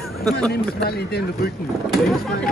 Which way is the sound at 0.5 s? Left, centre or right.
Left.